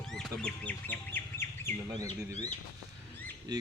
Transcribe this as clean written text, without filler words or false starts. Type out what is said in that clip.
ಹುಟ್ಟುಹಬ್ಬದ ಪ್ರಯುಕ್ತ ಇಲ್ಲೆಲ್ಲ ನೆರೆದಿದ್ದೀವಿ.